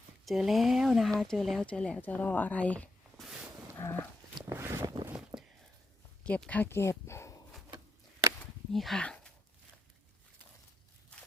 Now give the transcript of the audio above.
เจอแล้วนะคะ เจอแล้วเจอแล้วจะรออะไร เก็บค่ะเก็บ นี่ค่ะ